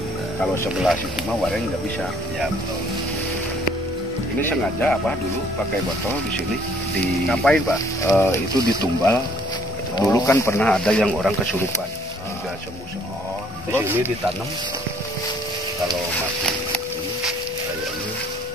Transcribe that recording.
Kalau sebelah situ mah wareng nggak bisa. Ya, betul. Ini sengaja apa dulu pakai botol di sini di Ngapain, Pak? Itu ditumbal. Dulu kan pernah ada yang orang kesurupan, nggak sembuh-sembuh. Di sini ditanam. Kalau masih ini kayaknya.